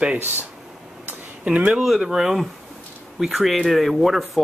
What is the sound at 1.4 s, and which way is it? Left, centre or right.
Speech, centre.